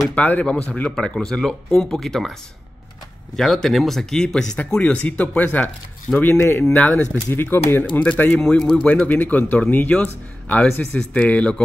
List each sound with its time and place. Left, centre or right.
0.1 s speech: left
0.9 s speech: centre
3.3 s speech: centre; by 5.7 s left
6.2 s speech: left
6.7 s speech: left
8.0 s speech: left
8.4 s speech: centre
9.0 s speech: left